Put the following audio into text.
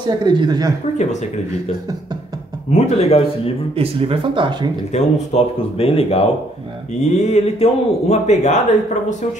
Você acredita, Jean? Por que você acredita? Muito legal esse livro. Esse livro é fantástico, hein? Ele tem uns tópicos bem legal. E ele tem uma pegada para você